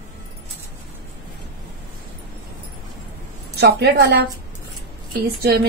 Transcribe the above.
Chocolate वाला piece जो है।